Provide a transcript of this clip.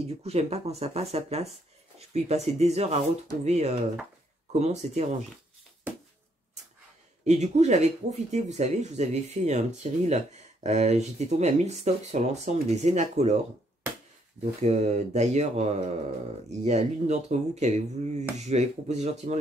Et du coup, j'aime pas quand ça passe à place. Je peux y passer des heures à retrouver comment c'était rangé. Et du coup, j'avais profité, vous savez, je vous avais fait un petit reel. J'étais tombée à 1000 stocks sur l'ensemble des Zenacolor. Donc, d'ailleurs, il y a l'une d'entre vous qui avait voulu, je lui avais proposé gentiment.